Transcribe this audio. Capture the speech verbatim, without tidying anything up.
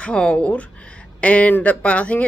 Cold, and bathing.